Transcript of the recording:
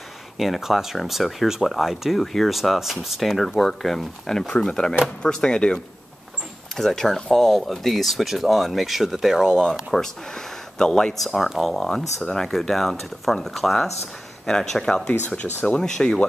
in a classroom. So here's what I do. Here's some standard work and an improvement that I make. First thing I do is I turn all of these switches on, make sure that they are all on. Of course, the lights aren't all on, so then I go down to the front of the class and I check out these switches. So let me show you what